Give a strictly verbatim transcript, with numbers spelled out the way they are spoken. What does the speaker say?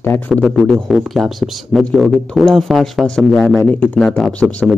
That for the today. Hope कि आप सब समझ गए होंगे। थोड़ा फास्ट फास्ट समझाया मैंने, इतना तो आप सब समझ।